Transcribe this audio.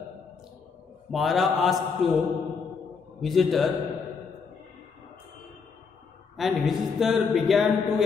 Mara asked to visitor, and visitor began to